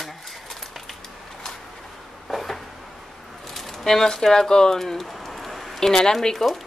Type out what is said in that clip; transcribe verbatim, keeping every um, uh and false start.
Vemos que va con inalámbrico.